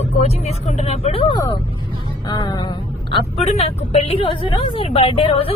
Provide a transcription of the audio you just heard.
Coaching తీసుకుంటున్నప్పుడు అప్పుడు నాకు పెళ్లి రోజున బర్త్డే రోజు.